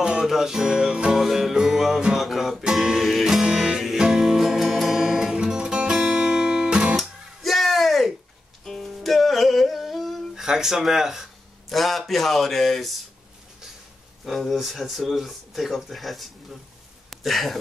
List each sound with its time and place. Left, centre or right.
0.0 s music: centre
5.3 s music: centre
6.0 s guitar: centre
7.0 s music: centre
10.3 s speech: centre
14.2 s speech: centre